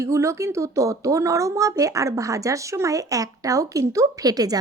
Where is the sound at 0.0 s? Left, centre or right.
Right.